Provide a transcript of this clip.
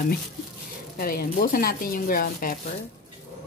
Pero yan, buhusan natin yung ground pepper.